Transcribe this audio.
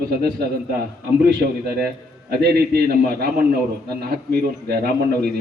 ಸದಸ್ಯರಾದಂಥ ಅಂಬರೀಷ್ ಅವರಿದ್ದಾರೆ. ಅದೇ ರೀತಿ ನಮ್ಮ ರಾಮಣ್ಣವರು, ನನ್ನ ಆತ್ಮೀಯರು ರಾಮಣ್ಣವರು.